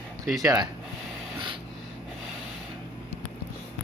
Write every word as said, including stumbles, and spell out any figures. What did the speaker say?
接下来。